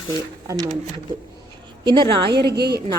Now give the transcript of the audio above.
ಅನ್ನುವಂತಹದ್ದು. ಇನ್ನು ರಾಯರಿಗೆ.